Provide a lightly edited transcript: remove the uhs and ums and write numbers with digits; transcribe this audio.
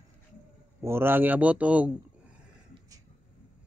Mura ang iabot og.